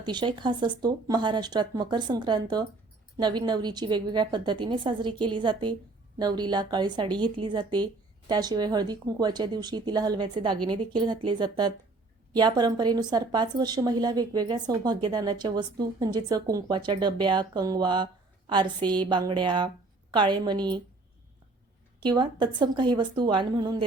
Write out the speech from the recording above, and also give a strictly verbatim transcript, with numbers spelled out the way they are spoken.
अतिशय खास असतो. महाराष्ट्रात मकर संक्रांत नवीन नवरीची वेगवेगळ्या पद्धतीने साजरी केली जाते. नवरीला काळी साडी घेतली जाते. त्याशिवाय हळदी कुंकवाच्या दिवशी तिला हलव्याचे दागिने देखील घातले जातात. या परंपरेनुसार पाच वर्ष महिला वेगवेगळ्या सौभाग्यदानाच्या वस्तू म्हणजेच कुंकवाच्या डब्या, कंगवा, आरसे, बांगड्या, काळे मणी किंवा तत्सम काही वस्तू वाण म्हणून.